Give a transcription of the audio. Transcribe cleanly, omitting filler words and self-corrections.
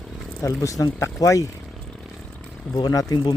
Talbos ng takway. Subukan natin.